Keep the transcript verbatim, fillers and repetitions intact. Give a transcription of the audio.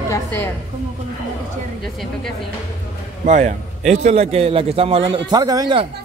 ¿Qué hacer? Como con los tomates cherry. Yo siento que sí. Vaya, esta es la que, la que estamos hablando. Salga, venga.